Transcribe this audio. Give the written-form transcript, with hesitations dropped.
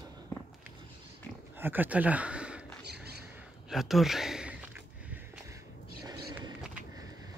Acá está la torre.